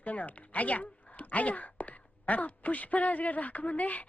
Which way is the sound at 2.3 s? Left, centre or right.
Left.